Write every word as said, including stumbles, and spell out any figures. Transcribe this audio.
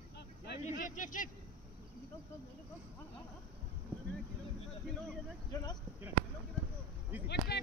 Shift, shift, shift.